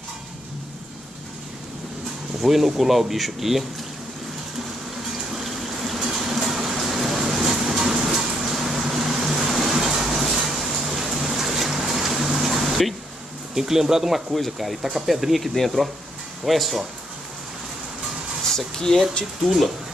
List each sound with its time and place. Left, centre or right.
2.4 s speech: centre
5.3 s pump: centre
13.6 s speech: centre
14.3 s speech: centre
18.9 s speech: left
19.4 s speech: centre